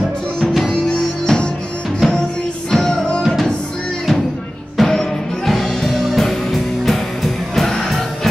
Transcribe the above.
To be good looking 'cause it's so hard to sing.